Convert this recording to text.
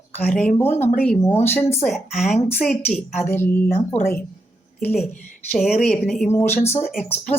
കരയുമ്പോൾ നമ്മുടെ emotions, anxiety അതെല്ലാം കുറയും, ഇല്ലേ? ഷെയർ ചെയ്യുക, പിന്നെ ഇമോഷൻസ് എക്സ്പ്രസ്.